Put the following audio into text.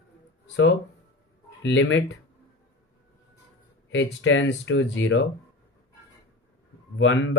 So limit h tends to 0 1.